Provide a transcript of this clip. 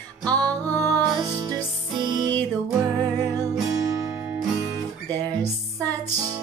Us to see the world. There's such